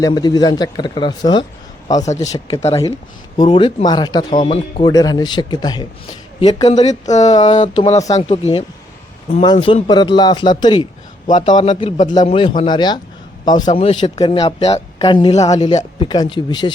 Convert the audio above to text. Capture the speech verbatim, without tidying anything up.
जिल्ह्यामध्ये विजांच्या कडकडासह पावसाची शक्यता राहील. उर्वरित महाराष्ट्रात हवामान कोरडे राहण्याची शक्यता आहे. एकंदरीत अ, तुम्हाला सांगतो की मान्सून परतला असला तरी वातावरणातील बदलामुळे होणाऱ्या पावसामुळे शेतकऱ्यांनी आपल्या काढणीला आलेल्या पिकांची विशेष.